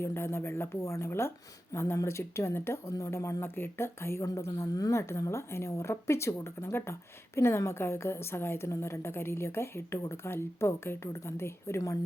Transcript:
ഉണ്ടാകുന്ന വെള്ളപ്പൂവാണ് ഇവൾ. അത് നമ്മൾ ചുറ്റി വന്നിട്ട് ഒന്നുകൂടെ മണ്ണൊക്കെ ഇട്ട് കൈ കൊണ്ടൊന്ന് നന്നായിട്ട് നമ്മൾ അതിനെ ഉറപ്പിച്ച് കൊടുക്കണം കേട്ടോ. പിന്നെ നമുക്ക് അവർക്ക് സഹായത്തിനൊന്നോ രണ്ടോ കരിയിലൊക്കെ ഇട്ട് കൊടുക്കാം, അല്പമൊക്കെ ഇട്ട് കൊടുക്കാം. ദേ ഒരു മണ്ണ്.